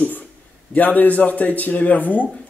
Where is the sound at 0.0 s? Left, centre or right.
Left.